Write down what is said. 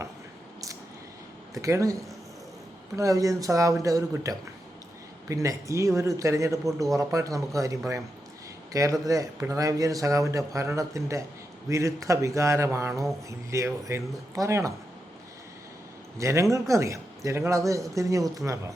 ഇതൊക്കെയാണ് പിണറായി വിജയൻ സഖാവിന്റെ ഒരു കുറ്റം. പിന്നെ ഈ ഒരു തെരഞ്ഞെടുപ്പ് കൊണ്ട് ഉറപ്പായിട്ട് നമുക്ക് കാര്യം പറയാം, കേരളത്തിലെ പിണറായി വിജയൻ സഖാവിന്റെ ഭരണത്തിന്റെ വിരുദ്ധ വികാരമാണോ ഇല്ലയോ എന്ന് പറയണം. ജനങ്ങൾക്കറിയാം, ജനങ്ങളത് തിരിഞ്ഞു കുത്തുന്നുണ്ടോ.